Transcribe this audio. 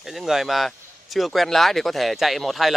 Những người mà chưa quen lái thì có thể chạy một hai lần.